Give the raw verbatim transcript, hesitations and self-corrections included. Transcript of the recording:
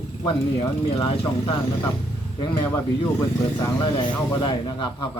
วันนี้มันมีหลายช่องทางนะครับถึงแม้ว่าบียูเพิ่นเปิดสร้างรายได้เฮาบ่ได้นะครับเฮาก็